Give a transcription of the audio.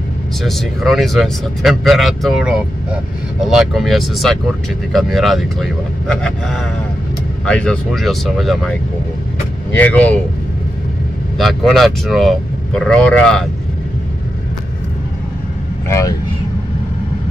Se sinhronizujem sa temperaturom. Lako mi je se sad kurčiti kad mi radi klima. A i zaslužio sam valjda majku mu njegovu da konačno proradi. Ajš.